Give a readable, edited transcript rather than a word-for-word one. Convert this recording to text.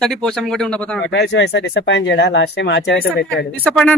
పోచమ్మ గుడి ఉండబోతాం. కొరటాల శివ ఈసారి డిసప్పాయింట్ చేయడా? లాస్ట్ టైం ఆచార్యతో పెట్టాడు. డిసప్పాయింట్.